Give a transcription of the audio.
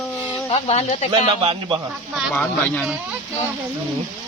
ผักหวานเหลือแต่ แม่นผักหวานอยู่บ่ฮะ ผักหวานใบใหญ่มัน